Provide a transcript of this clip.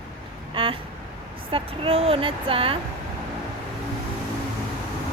อ่ะ สักครู่นะจ๊ะ